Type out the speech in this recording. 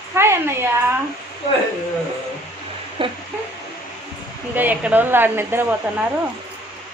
Hi అన్నయ్య. ఇంకా ఎక్కడోళ్ళు ఆడ నిద్రపోతున్నారు.